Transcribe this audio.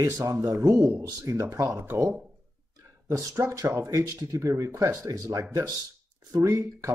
Based on the rules in the protocol, the structure of HttpRequest is like this. Three